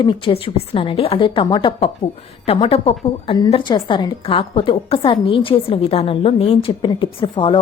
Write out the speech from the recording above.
మీకు చేసి చూపిస్తున్నానండి. అదే టమాటా పప్పు. టమాటా పప్పు అందరు చేస్తారండి. కాకపోతే ఒక్కసారి నేను చేసిన విధానంలో నేను చెప్పిన టిప్స్ని ఫాలో.